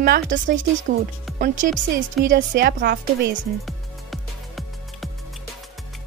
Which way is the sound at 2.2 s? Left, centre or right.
Right.